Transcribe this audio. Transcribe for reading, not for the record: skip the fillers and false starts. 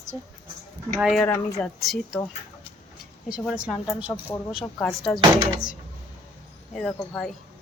ভাই আর আমি যাচ্ছি, তো এসে পরে স্নান টান সব করবো, সব কাজ টাজ হয়ে গেছে। এই দেখো ভাই।